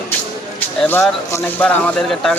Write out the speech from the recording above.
এবার অনেকবার আমাদেরকে টাকা।